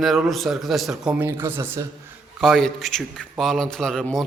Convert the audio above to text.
Olursa arkadaşlar, kombinin kasası gayet küçük. Bağlantıları,